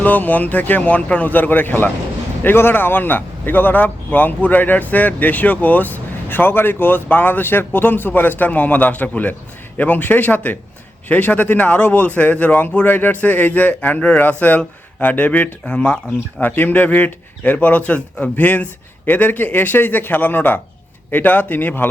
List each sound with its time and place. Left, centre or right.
0.0 s a man's voice: left
16.4 s a man's voice: left